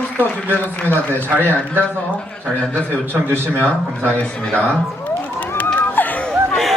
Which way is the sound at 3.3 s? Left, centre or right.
Left.